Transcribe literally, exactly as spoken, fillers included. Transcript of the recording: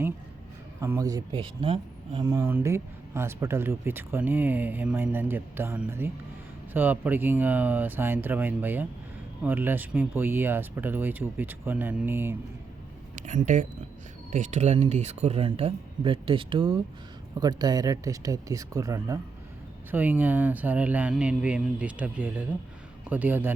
అమ్మకి చెప్పేసిన. అమ్మ ఉండి హాస్పిటల్ చూపించుకొని ఏమైందని చెప్తా అన్నది. సో అప్పటికి ఇంకా సాయంత్రం అయింది భయ్య. వరలక్ష్మి పోయి హాస్పిటల్ పోయి చూపించుకొని అన్నీ అంటే టెస్టులన్నీ తీసుకుర్రంట. బ్లడ్ టెస్టు ఒకటి థైరాయిడ్ టెస్ట్ అయితే తీసుకుర్రంట. సో ఇంకా సరేలే అని నేను ఏం డిస్టర్బ్ చేయలేదు కొద్దిగా.